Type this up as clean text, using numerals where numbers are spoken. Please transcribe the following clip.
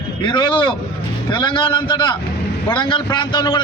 ఈరోజు తెలంగాణ అంతటా కొడంగల్ ప్రాంతంలో కూడా.